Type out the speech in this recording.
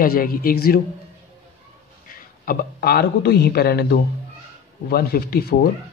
आ जाएगी एक ज़ीरो। अब आर को तो यहीं पर रहने दो, 154।